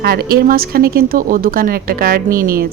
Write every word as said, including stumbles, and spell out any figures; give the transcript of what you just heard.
আর এর মাঝখানে কিন্তু ও দোকানের একটা কার্ড নিয়ে নিয়েছে।